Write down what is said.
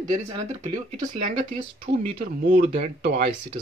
There is another clue. Its length is 2 meter more than twice its.